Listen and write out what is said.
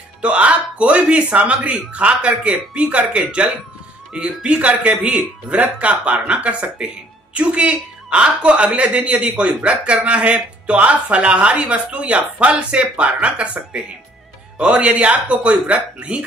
तो आप कोई भी सामग्री खा करके, पी करके, जल पी करके भी व्रत का पारणा कर सकते हैं। क्योंकि आपको अगले दिन यदि कोई व्रत करना है तो आप फलाहारी वस्तु या फल से पारणा कर सकते हैं। और यदि आपको कोई व्रत नहीं